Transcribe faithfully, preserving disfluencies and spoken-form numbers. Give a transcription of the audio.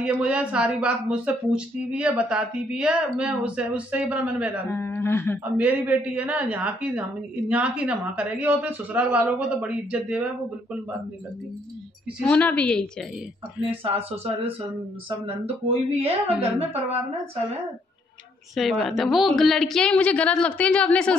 ये मुझे सारी बात मुझसे पूछती भी है, बताती भी है, मैं उससे उससे ही अपना मन बहला लूं। हाँ। अब मेरी बेटी है ना, यहाँ की हम यहाँ की ना वहाँ करेगी, और फिर ससुराल वालों को तो बड़ी इज्जत देवे, वो बिल्कुल बात नहीं करती किसी। होना भी यही चाहिए। अपने सास ससुर सब, सब नंद कोई भी है, घर में परिवार में सब है। सही बात है। वो लड़कियां ही मुझे गलत लगती हैं जो अपने।